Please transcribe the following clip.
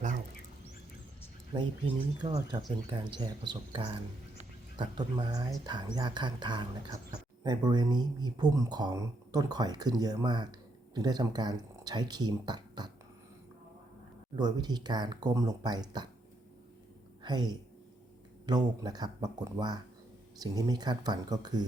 เล่า ใน EP นี้ก็จะเป็นการแชร์ประสบการณ์ ตัดต้นไม้ถางหญ้าข้างทางนะครับ ในบริเวณนี้มีพุ่มของต้นข่อยขึ้นเยอะมาก จึงได้ทำการใช้คีมตัด โดยวิธีการก้มลงไปตัด ให้ โล่งนะครับ ปรากฏว่า สิ่งที่ไม่คาดฝันก็คือ